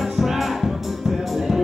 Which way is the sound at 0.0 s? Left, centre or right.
Centre.